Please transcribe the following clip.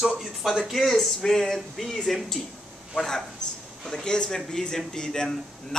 So for the case where B is empty, what happens? For the case where B is empty, then